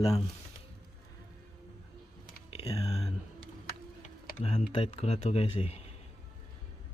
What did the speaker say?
Lang. Yan. Nahantight ko na to guys eh.